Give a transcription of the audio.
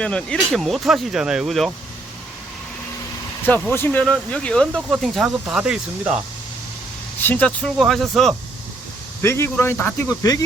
이렇게 못 하시잖아요, 그죠? 자, 보시면은 여기 언더코팅 작업 다 되어 있습니다. 신차 출고하셔서 배기구 라인 다 띄고 배기.